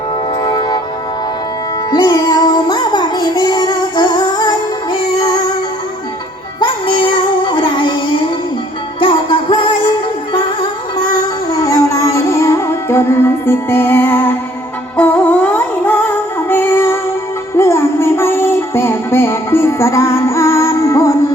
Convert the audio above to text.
แล้วมาบัดนี้แม่เอ๋ยแม่ ฟังแนวใด เจ้าก็เคยฟังมาแล้วหลายแนวจนสิแตก โอ้ยน้องแม่ เรื่องใหม่ๆ แปลกๆ พิสดารอ่านคน